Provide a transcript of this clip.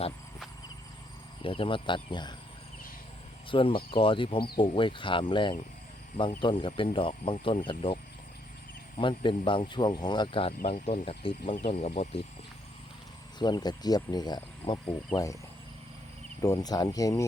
เดี๋ยวจะมาตัดหญ้า ส่วนมะกอที่ผมปลูกไว้ขามแล้ง บางต้นก็เป็นดอก บางต้นก็ดก มันเป็นบางช่วงของอากาศ บางต้นก็ติด บางต้นก็บ่ติด ส่วนกระเจี๊ยบนี่ก็มาปลูกไว้ โดนสารเคมี